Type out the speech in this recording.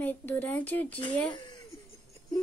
Durante o dia.